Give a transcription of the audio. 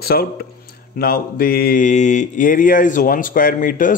Out. Now the area is 1 square meter.